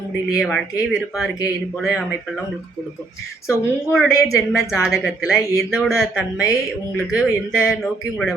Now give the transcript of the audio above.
முடியலையே, வாழ்க்கையே வெறுப்பாக இருக்கே, இது போல் அமைப்பெல்லாம் உங்களுக்கு கொடுக்கும். ஸோ உங்களுடைய ஜென்ம ஜாதகத்தில் எதோட தன்மை உங்களுக்கு எந்த நோக்கி உங்களோட